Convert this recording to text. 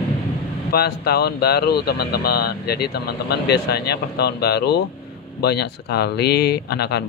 Pas tahun baru teman-teman. Jadi teman-teman biasanya pas tahun baru banyak sekali anakan.